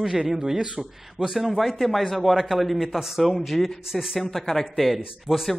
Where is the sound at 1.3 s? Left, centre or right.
Centre.